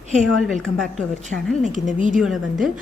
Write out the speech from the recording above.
Hey all, welcome back to our channel. இன்றைக்கி இந்த வீடியோவில் வந்து